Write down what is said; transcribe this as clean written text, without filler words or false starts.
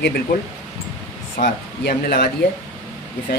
के बिल्कुल साथ ये हमने लगा दिया है। ये फ़ैन।